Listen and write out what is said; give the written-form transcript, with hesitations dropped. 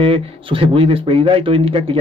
su debut y despedida, y todo indica que ya